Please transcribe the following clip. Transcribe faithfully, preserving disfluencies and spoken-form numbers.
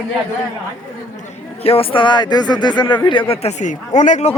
কি অবস্থা ভাই? দুজন দুজনের ভিডিও করতেছি, অনেক লোক।